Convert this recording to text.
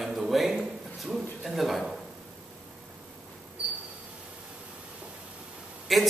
Am the way, the truth, and the life. It's